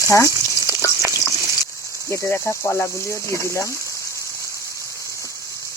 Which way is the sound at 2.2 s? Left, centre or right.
Left.